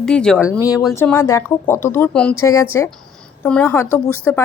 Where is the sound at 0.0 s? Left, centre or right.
Centre.